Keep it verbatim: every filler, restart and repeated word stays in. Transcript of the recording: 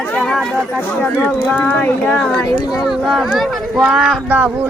শাহাদাত আশহাদু আল্লা ইলাহা ইল্লাল্লাহ ওয়াহদাহু।